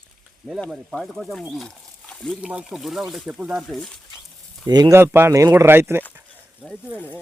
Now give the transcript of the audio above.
మేలా మరి పాయింట్ కొంచెం నీటికి మలుసుకో, బురద ఉంటే చెప్పులు దారుతాయి. ఏం కాదు పా, నేను కూడా రైతునే. రైతువేనే.